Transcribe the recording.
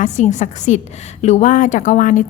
สิ่งศักดิ์สิทธิ์หรือว่าจักรวาลใน